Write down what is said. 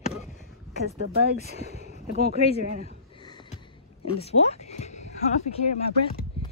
Because the bugs are going crazy right now. In this walk, I don't know if you can hear my breath.